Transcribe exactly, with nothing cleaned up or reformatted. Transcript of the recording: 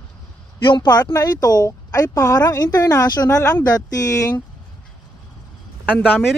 Yung park na ito ay parang international ang dating. Ang dami.